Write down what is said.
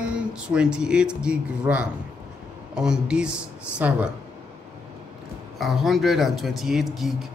28 gig RAM on this server, 128 gig.